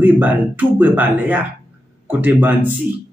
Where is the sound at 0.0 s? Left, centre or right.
Centre.